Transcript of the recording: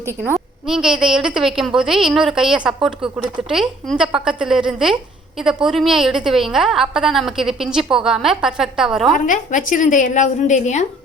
ஊற்றிக்கணும். நீங்கள் இதை எடுத்து வைக்கும்போது இன்னொரு கையை சப்போர்ட்டுக்கு கொடுத்துட்டு இந்த பக்கத்துலேருந்து இதை பொறுமையாக எடுத்து வைங்க. அப்போ தான் நமக்கு இது பிஞ்சு போகாமல் பர்ஃபெக்டாக வரும். பாருங்க, வச்சிருந்த எல்லா உருண்டையிலையும்.